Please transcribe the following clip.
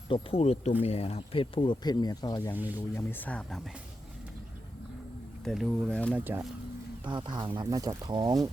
ตัวผู้หรือตัวเมียนะครับ เพศผู้หรือเพศเมียก็ยังไม่รู้ยังไม่ทราบนะครับ แต่ดูแล้วน่าจะ ท่าทางนะครับน่าจะท้อง